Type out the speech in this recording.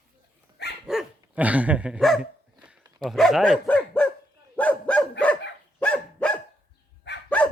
Огризається?